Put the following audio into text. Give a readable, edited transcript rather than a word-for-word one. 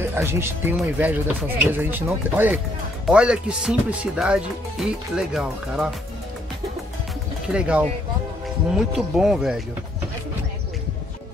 A gente tem uma inveja dessas mesas, a gente não tem. Olha, olha que simplicidade e legal, cara. Que legal. Muito bom, velho.